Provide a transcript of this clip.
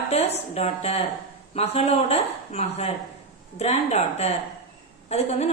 Daughters daughter, மகளோட மகள், grand daughter. அதுக்கு வந்து.